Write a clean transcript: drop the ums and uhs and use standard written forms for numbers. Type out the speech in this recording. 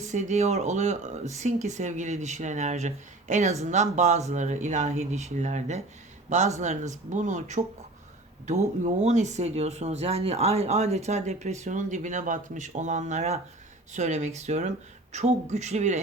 Hissediyor oluyorsun ki sevgili dişil enerji. En azından bazıları ilahi dişillerde. Bazılarınız bunu çok yoğun hissediyorsunuz. Yani adeta depresyonun dibine batmış olanlara söylemek istiyorum. Çok güçlü bir